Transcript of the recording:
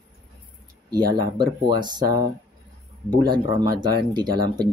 Ialah berpuasa bulan Ramadan di dalam penjara.